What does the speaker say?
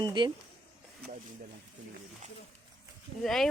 Din. Ay.